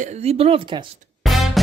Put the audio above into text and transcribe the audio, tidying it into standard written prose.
The broadcast.